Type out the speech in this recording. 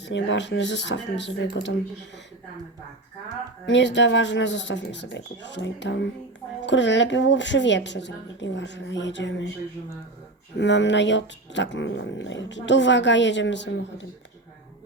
Nieważne, zostawmy sobie go tam. Nie jest ważne, zostawmy sobie go tutaj tam. Kurde, lepiej było przy wietrze zrobić, nieważne, jedziemy. Mam na J, tak, mam na J. To uwaga, jedziemy samochodem.